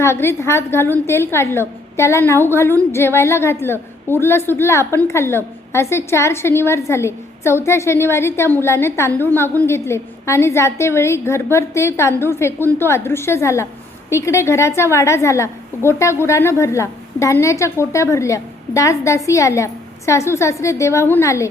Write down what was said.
घागरीत हात घालून तेल काढलं, त्याला न्हाऊ घालून जेवायला घातलं, उरलं सुरलं आपण खाल्लं. असे 4 शनिवार झाले. चौथ्या शनिवारी त्या मुलाने तांदूळ मागून घेतले आणि जातेवेळी घरभर ते तांदूळ फेकून तो अदृश्य झाला. इकडे घराचा वाडा झाला, गोठा गुरानं भरला, धान्याच्या कोट्या भरल्या, दास दासी आल्या, सासू सासरे देवाहून आले.